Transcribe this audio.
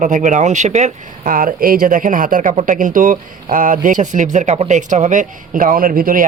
থাকবে রাউন্ড শেপের। আর এই যে দেখেন হাতের কাপড়টা কিন্তু দেখছে স্লিভসের কাপড়টা এক্সট্রাভাবে গাউনের ভিতরে।